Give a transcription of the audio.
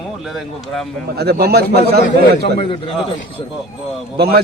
లేదా ఇంకో గ్రామం? అదే బొమ్మాజిపల్లి సార్, బొమ్మాజిపల్లి. బొమ్మ.